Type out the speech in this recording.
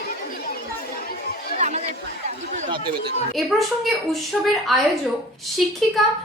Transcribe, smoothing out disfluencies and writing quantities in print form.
এ প্রসঙ্গে উৎসবের আয়োজক শিক্ষিকা।